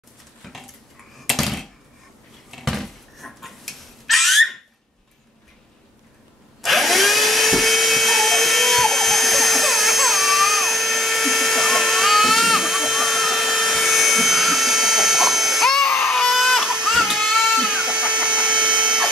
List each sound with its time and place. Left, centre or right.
0.4 s dishes: centre
1.2 s a sound: centre
6.6 s drill: centre